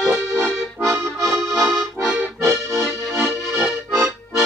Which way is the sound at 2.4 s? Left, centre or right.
Right.